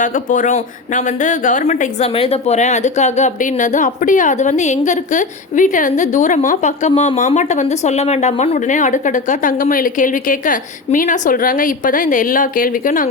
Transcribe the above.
போகிறோம், நான் வந்து கவர்மெண்ட் எக்ஸாம் எழுத போகிறேன் அதுக்காக அப்படின்னது. அப்படியா, அது வந்து எங்கே இருக்குது, வீட்டில் இருந்து தூரமாக பக்கமாக, மாமாட்ட வந்து சொல்ல வேண்டாமான்னு உடனே அடுக்கடுக்காக தங்கமயில் கேள்வி கேட்க மீனா சொல்கிறாங்க, இப்போ தான் இந்த எல்லா கேள்விக்கும் நாங்கள்